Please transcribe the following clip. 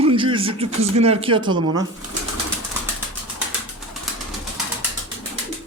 Turuncu yüzüklü kızgın erkeği atalım ona.